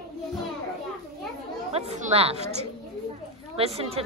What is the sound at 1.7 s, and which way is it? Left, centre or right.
Speech, right.